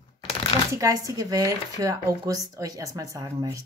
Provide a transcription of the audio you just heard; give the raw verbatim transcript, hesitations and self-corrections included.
Was die geistige Welt für August euch erstmal sagen möchte.